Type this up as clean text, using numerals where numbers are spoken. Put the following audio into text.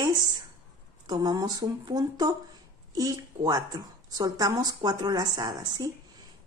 Tomamos un punto y 4. Soltamos 4 lazadas, ¿sí?